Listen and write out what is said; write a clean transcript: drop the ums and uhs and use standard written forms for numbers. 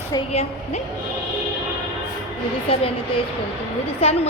થઈ ગયા નહીં? વિદિશાબેને તો એ જ કર્યું હતું. વિદિશાનું.